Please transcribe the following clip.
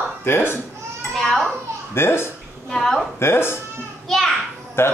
This? No. This? No. This? Yeah.